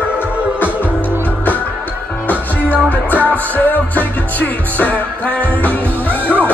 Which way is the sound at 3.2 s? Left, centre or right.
Left.